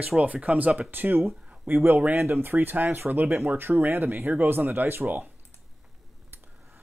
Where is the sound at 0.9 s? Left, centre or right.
Right.